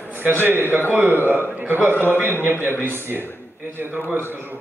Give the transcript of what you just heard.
Скажи, какой автомобиль мне приобрести? Я тебе другое скажу.